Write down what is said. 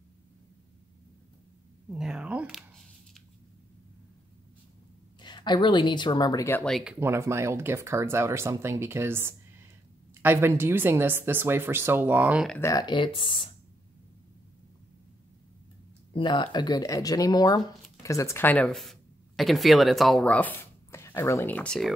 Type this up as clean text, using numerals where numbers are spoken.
Now, I really need to remember to get like one of my old gift cards out or something, because I've been using this way for so long that it's not a good edge anymore, because it's kind of, I can feel it, it's all rough. I really need to.